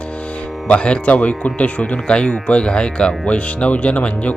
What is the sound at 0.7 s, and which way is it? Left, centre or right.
Speech, left.